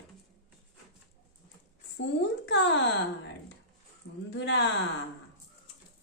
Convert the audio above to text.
Fool card বন্ধুরা।